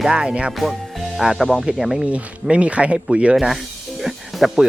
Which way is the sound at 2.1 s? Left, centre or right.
Right.